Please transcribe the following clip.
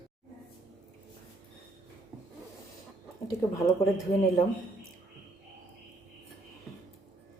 এটাকে ভালো করে ধুয়ে নিলাম।